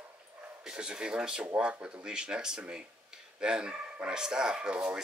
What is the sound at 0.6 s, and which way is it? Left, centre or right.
Speech, centre.